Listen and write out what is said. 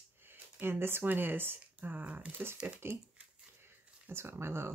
And this one is this 50? That's what my little